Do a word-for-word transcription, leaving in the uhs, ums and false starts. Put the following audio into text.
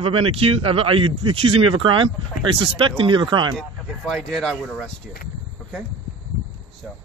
Have I been accused? Are you accusing me of a crime? Are you suspecting me of a crime? If, if I did, I would arrest you. Okay? So.